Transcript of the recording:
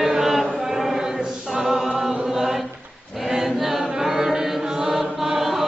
I first saw the light, and the burden of my